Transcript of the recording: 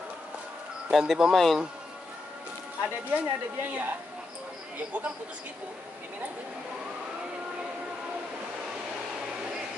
Ganti pemain. Ada dianya, ada dianya. Iya. Ya gua kan putus gitu. Diemin aja.